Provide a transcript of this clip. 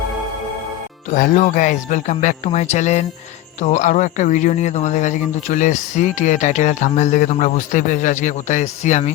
তো hello guys, welcome back to my channel. তো আরও একটা ভিডিও নিয়ে তোমাদের কাছে কিন্তু চলে এসেছি। ঠিক আছে, টাইটেল আর থাম্বনেল দেখে তোমরা বুঝতেই পেরেছো আজকে কোথায় এসেছি আমি।